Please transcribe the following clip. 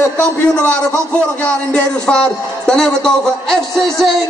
Kampioenen waren van vorig jaar in Dedemsvaart. Dan hebben we het over FCC.